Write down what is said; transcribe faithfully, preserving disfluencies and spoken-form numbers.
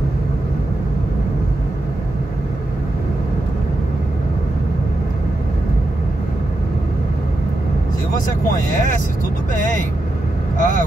Se você conhece, tudo bem. Ah,